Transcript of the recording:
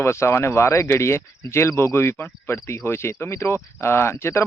વસાવાને વારે ઘડીએ જેલ ભોગવવી પણ પડતી હોય છે. તો મિત્રો, ચૈતર